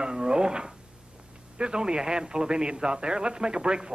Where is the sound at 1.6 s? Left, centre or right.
Right.